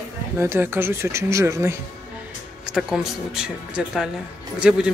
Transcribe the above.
Но это я окажусь очень жирной в таком случае. Где талия? Где будем